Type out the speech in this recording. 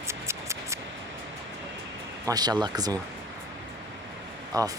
Maşallah kızıma. Aferin.